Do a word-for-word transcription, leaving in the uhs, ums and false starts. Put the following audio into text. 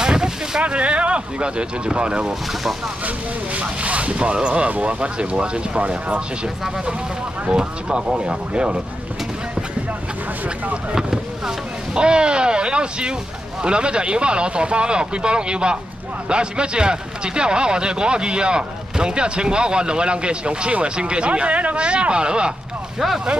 加一个哦。你加一个剩一百尔无？一百，一百了好啊，无啊，歹势无啊，剩一百尔，好，谢谢。无啊，一百块尔，没有了。哦，夭寿，有人欲食羊肉炉大包哦，规包拢羊肉。来，想欲食，一鼎有遐偌济五仔二哦，两鼎千外外，两个人加用抢的，先加先赢，四百了啊。